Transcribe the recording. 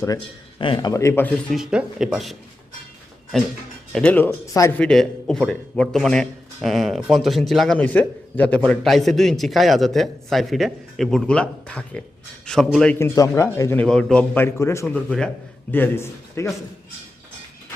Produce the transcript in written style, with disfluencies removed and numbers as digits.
হ্যাঁ, আবার এই পাশের সুইচটা এই পাশে। হ্যাঁ, এটা হলো 4 ফিটে উপরে, বর্তমানে 50 ইঞ্চি লাগানো হয়েছে, যাতে পরে টাইসে 2 ইঞ্চি খায়া যাতে 4 ফিটে এই বুটগুলা থাকে। সবগুলাই কিন্তু আমরা এই জন্য এভাবে ডব বাইর করে সুন্দর করে দিয়ে দিচ্ছি, ঠিক আছে।